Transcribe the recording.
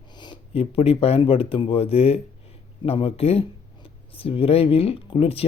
இப்படி பயன்படுத்தும் போது நமக்கு விரைவில் குளிர்ச்சி.